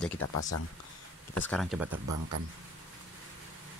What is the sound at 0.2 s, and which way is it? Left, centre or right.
Speech, left.